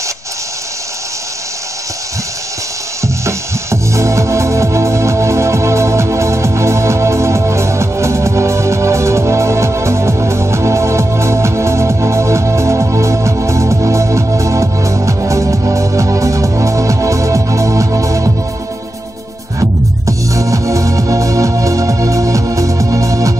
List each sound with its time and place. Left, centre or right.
3.0 s music: right
19.6 s music: right